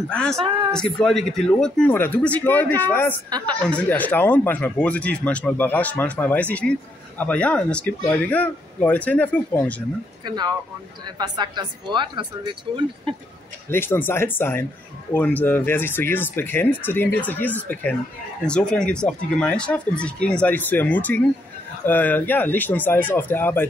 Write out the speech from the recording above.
Was? Es gibt gläubige Piloten oder du bist gläubig, was? Und sind erstaunt, manchmal positiv, manchmal überrascht, manchmal weiß ich wie. Aber ja, und es gibt gläubige Leute in der Flugbranche. Ne? Genau, und was sagt das Wort? Was sollen wir tun? Licht und Salz sein. Und wer sich zu Jesus bekennt, zu dem wird sich Jesus bekennen. Insofern gibt es auch die Gemeinschaft, um sich gegenseitig zu ermutigen, ja, Licht und Salz auf der Arbeit.